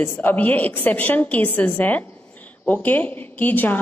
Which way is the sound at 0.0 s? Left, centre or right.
Left.